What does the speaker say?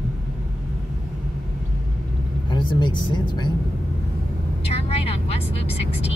How does it make sense, man? Turn right on West Loop 16.